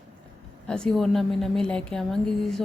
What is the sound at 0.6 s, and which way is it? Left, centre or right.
A woman's voice, centre.